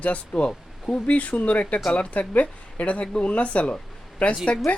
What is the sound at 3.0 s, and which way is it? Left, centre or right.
Speech, left.